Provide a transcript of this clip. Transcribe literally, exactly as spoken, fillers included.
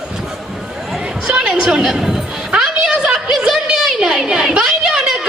শোনেন শোনেন, আমিও চাকরির জন্য আই নাই, বাইরে অনেক।